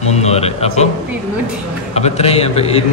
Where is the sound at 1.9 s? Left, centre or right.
Centre.